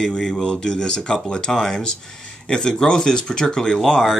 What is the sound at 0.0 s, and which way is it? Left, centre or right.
Speech, centre.